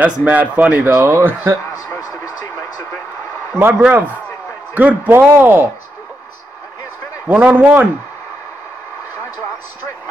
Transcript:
That's mad funny though. My bruv. Good ball. One on one.